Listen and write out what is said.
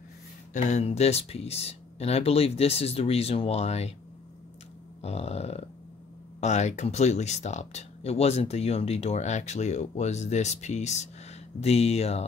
And then this piece. And I believe this is the reason why I completely stopped. It wasn't the UMD door, actually, it was this piece. The